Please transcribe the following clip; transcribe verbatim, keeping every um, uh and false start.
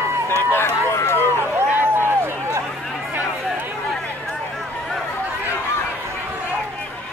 Stay back one.